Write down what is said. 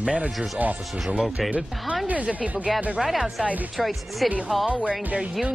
Managers' offices are located. Hundreds of people gathered right outside Detroit's City Hall wearing their union.